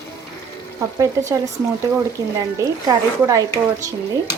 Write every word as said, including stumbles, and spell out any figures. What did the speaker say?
పప్పు అయితే చాలా స్మూత్గా ఉడికిందండి. కర్రీ కూడా అయిపోవచ్చింది.